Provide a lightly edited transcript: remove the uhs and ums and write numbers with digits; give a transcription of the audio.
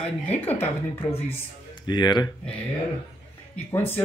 Ninguém cantava no improviso. E era? Era. E quando você